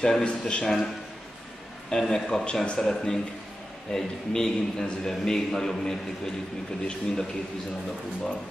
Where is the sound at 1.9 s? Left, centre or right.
Centre.